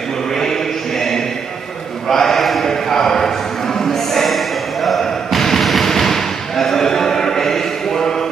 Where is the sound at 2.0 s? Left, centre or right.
Centre.